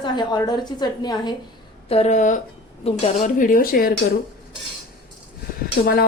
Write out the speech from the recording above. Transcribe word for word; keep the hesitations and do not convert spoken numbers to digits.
आहे, ऑर्डरची चटणी आहे, तर तुमच्याबरोबर व्हिडिओ शेअर करू तुम्हाला.